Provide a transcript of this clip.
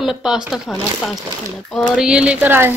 हमें पास्ता खाना, पास्ता खाना। और ये लेकर आए हैं।